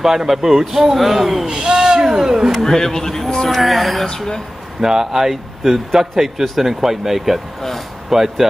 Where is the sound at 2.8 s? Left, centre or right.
Centre.